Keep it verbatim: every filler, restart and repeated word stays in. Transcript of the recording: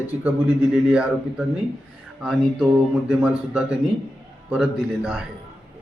याची कबुली दिलेली आहे आरोपितांनी आणि तो मुद्देमालसुद्धा त्यांनी परत दिलेला आहे.